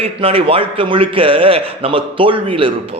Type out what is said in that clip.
நாளே வாழ்க்கை முழுக்க நம்ம தோல்வியில் இருப்போம்.